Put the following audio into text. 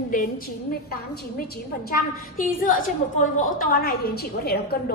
Đến 98 99%. Thì dựa trên một phôi gỗ to này thì anh chị có thể là cân đối.